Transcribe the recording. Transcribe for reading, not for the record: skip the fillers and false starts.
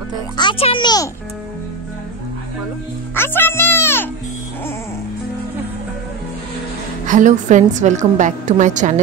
আসামে। আসামে। Hello friends, welcome back to my channel.